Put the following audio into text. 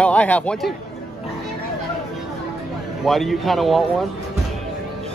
I have one too. Why do you kind of want one?